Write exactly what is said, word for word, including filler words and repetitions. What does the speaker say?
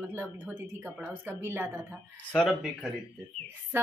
मतलब धोती थी कपड़ा, उसका बिल आता था। सरफ भी खरीदते थे।